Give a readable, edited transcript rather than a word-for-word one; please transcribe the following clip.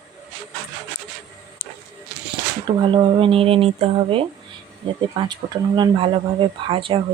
একটু ভালোভাবে নেড়ে নিতে হবে যাতে পাঁচ ফোড়নগুলো ভালোভাবে ভাজা হয়ে।